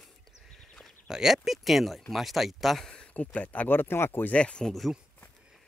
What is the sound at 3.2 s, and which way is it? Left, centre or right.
Speech, left.